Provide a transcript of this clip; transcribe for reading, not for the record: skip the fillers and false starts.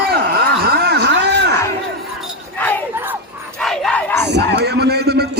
ఆహాహా. సమయం లేదు.